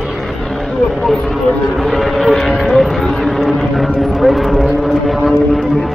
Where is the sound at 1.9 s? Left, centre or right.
Centre.